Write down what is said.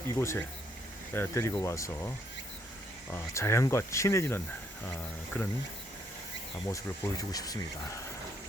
이곳에 데리고 와서 자연과 친해지는 그런 모습을 보여주고 싶습니다.